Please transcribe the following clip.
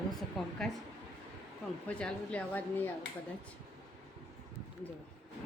છે કામકાજ. પંખો ચાલુ એટલે અવાજ નહીં આવે કદાચ. જો.